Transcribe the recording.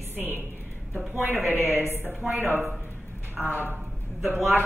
Seen. The point of it is, the point of the blog.